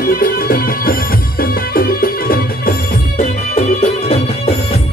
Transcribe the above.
(no speech)